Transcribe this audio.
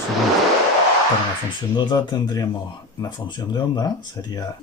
Siguiente. Para la función de onda tendríamos la función de onda, sería